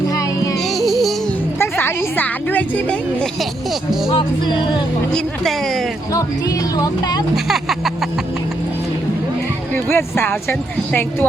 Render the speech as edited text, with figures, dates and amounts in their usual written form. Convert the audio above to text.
ไทยไง ตั้งสาวอีสานด้วยใช่ไหม ออกสื่อ อินเตอร์ หลบที่หลวมแป๊บ หรือเพื่อนสาวฉันแต่งตัว